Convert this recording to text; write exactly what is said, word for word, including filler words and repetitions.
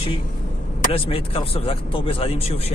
بلاش ما يتكرفسوا في ذاك الطوبيس، غادي يمشيو في شي.